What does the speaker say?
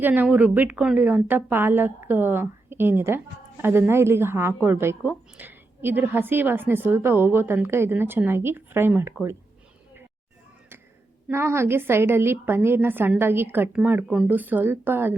ಈಗ ನಾವು ರುಬ್ಬಿಟ್ಕೊಂಡಿರೋಂಥ ಪಾಲಕ್ ಏನಿದೆ ಅದನ್ನು ಇಲ್ಲಿಗೆ ಹಾಕ್ಕೊಳ್ಬೇಕು. ಇದ್ರ ಹಸಿ ವಾಸನೆ ಸ್ವಲ್ಪ ಹೋಗೋ ತನಕ ಇದನ್ನು ಚೆನ್ನಾಗಿ ಫ್ರೈ ಮಾಡ್ಕೊಳ್ಳಿ. ನಾವು ಹಾಗೆ ಸೈಡಲ್ಲಿ ಪನ್ನೀರನ್ನ ಸಣ್ಣದಾಗಿ ಕಟ್ ಮಾಡಿಕೊಂಡು ಸ್ವಲ್ಪ.